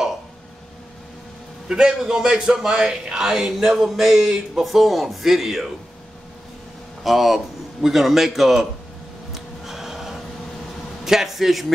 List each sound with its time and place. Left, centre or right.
1.7 s a man's voice: centre
7.0 s a man's voice: centre
9.3 s a sound: centre
11.1 s a man's voice: centre